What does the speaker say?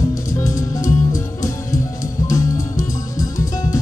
(no speech)